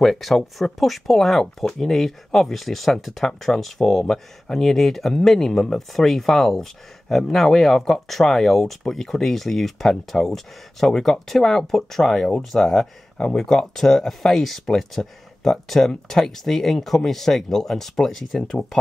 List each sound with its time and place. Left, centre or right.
0.0 s speech: centre